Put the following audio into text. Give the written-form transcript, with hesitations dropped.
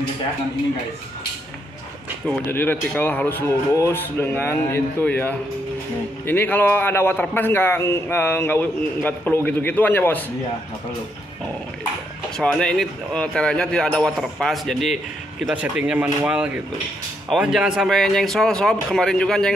Guys ya, dengan ini guys. Tuh, jadi retikel harus lurus dengan itu ya. Ini kalau ada waterpass nggak perlu gitu-gituan ya bos? Iya, nggak perlu. Oh, iya. Soalnya ini terenya tidak ada waterpass, jadi kita settingnya manual gitu. Awas jangan sampai nyengsol sob, kemarin juga.